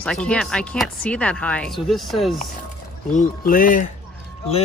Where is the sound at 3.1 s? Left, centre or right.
Left.